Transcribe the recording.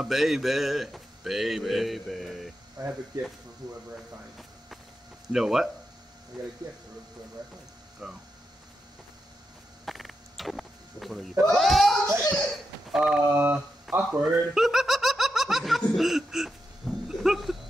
Baby. Baby. Baby. I have a gift for whoever I find. No, what? I got a gift for whoever I find. Oh. Which one are you? Oh, shit! Awkward.